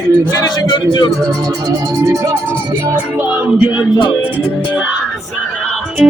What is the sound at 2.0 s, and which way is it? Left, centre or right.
Speech, right.